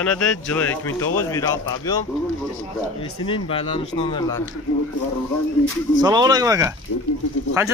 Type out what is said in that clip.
Жылы 2009, 1.6 объем. Ээсинин байланыш номерлери. Салам алейкум, ака. Канча?